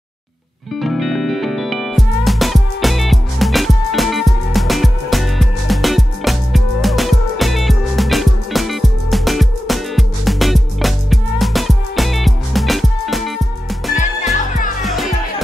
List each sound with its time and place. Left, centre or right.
0.7 s music: centre
13.9 s music: left
14.8 s music: centre